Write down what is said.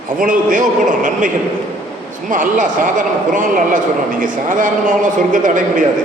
அவ்வளவு தேவைப்படும் நன்மைகள். சும்மா அல்லாஹ் சாதாரண குர்ஆன்ல அல்லாஹ் சொல்கிறான், நீங்கள் சாதாரணமாகலாம் சொர்க்கத்தை அடைய முடியாது.